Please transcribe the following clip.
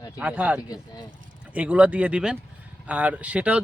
আঠা আর কি, এগুলো দিয়ে দিবেন। আর সেটাও।